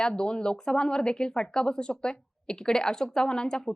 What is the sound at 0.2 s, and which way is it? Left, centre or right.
A woman's voice, centre.